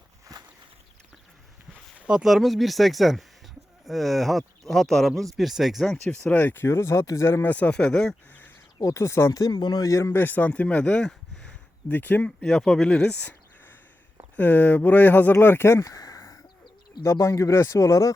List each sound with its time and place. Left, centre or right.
2.0 s a sound: centre
2.2 s speech: centre
6.1 s speech: left
7.4 s speech: centre
8.3 s a sound: left
8.8 s speech: left
9.4 s speech: left
9.8 s speech: left
10.2 s speech: left
11.9 s speech: left
12.4 s speech: centre
14.3 s speech: left
15.8 s a sound: left
17.0 s speech: left